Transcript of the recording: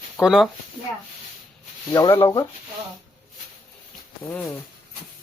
कोण? या. एवढ्या लवकर? हो. हम्म.